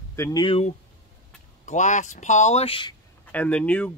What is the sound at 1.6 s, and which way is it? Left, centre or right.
Speech, left.